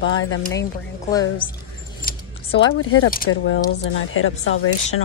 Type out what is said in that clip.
Buy them name brand clothes. So I would hit up Goodwills and I'd hit up Salvation.